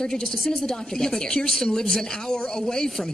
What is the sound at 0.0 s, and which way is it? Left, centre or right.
A woman's voice, centre.